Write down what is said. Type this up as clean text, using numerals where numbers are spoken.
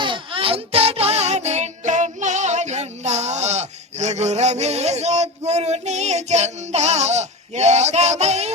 అంతటా నిండున్న జెండా, ఎగురవే సద్గురు నీ జెండా ఏకమై.